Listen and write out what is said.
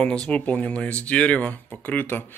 У нас выполнена из дерева, покрыта.